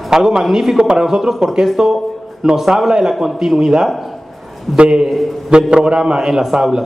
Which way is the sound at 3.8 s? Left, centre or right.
Centre.